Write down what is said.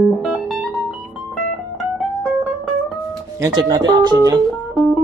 Yan, check natin action niya.